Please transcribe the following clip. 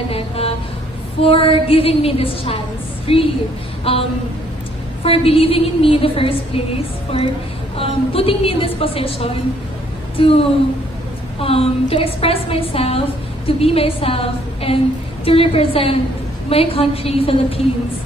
Araneta for giving me this chance, really. For believing in me in the first place, for putting me in this position to express myself, to be myself, and to represent my country, Philippines.